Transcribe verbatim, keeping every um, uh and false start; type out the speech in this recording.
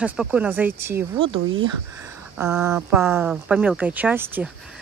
Спокойно зайти в воду и а, по, по мелкой части.